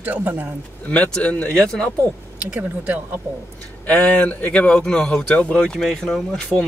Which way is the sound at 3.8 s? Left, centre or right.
Left.